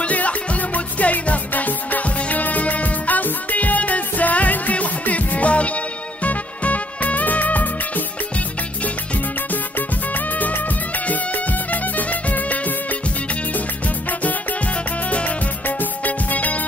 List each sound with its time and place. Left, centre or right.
0.0 s music: left
11.7 s music: left
15.0 s music: left
15.8 s music: left